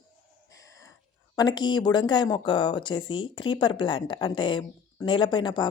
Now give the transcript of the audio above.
మనకి బుడంకాయ మొక్క వచ్చేసి క్రీపర్ ప్లాంట్, అంటే నేలపైన.